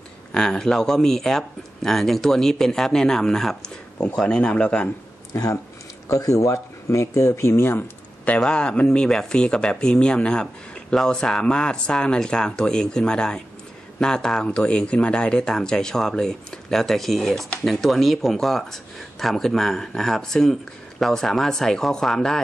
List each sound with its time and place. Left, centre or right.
0.3 s speech: centre
6.0 s speech: left
8.4 s speech: centre